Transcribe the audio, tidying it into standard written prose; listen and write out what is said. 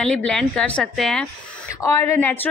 Blend कर सकते हैं। और नेचुरल।